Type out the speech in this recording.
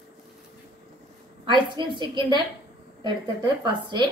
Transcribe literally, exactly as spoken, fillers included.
Ice cream സ്റ്റിക്കിന്റെ എടുത്തിട്ട് first.